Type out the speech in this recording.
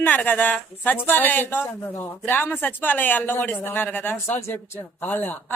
కదా సచివాలయాల్లో, గ్రామ సచివాలయాల్లో కూడా ఇస్తున్నారు కదా. 3 సార్లు చేపించాను కాలే.